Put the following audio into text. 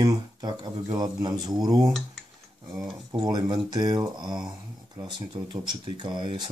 Tak, aby byla dnem vzhůru. Povolím ventil a krásně to do toho přetýká. Je.